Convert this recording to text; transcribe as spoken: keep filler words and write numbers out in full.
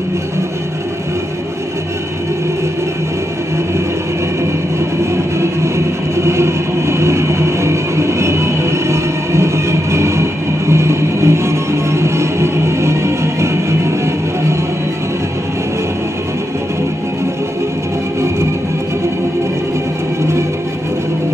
(no speech)